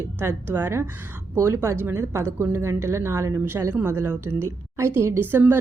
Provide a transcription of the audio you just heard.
తద్వారా పోలిపాడ్యం అనేది 11 గంటల 4 నిమిషాలకు మొదలవుతుంది. అయితే డిసెంబర్